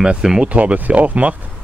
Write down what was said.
Wenn man erst den Motorhaube jetzt hier aufmacht,